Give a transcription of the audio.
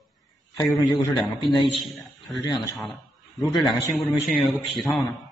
它有一种结构是两个并在一起的，它是这样的插的。如果这两个线为什么先有一个皮套呢？